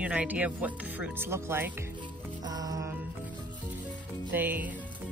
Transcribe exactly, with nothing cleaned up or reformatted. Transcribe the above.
An idea of what the fruits look like. Um, they